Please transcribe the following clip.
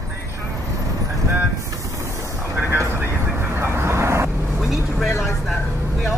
And then I'm going to go to the Islington Council. We need to realize that we are